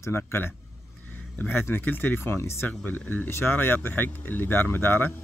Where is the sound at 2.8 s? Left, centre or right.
Left.